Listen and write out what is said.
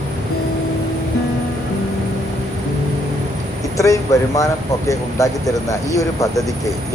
ഇത്രയും വരുമാനം ഒക്കെ ഉണ്ടാക്കിത്തരുന്ന ഈ ഒരു പദ്ധതിക്ക്.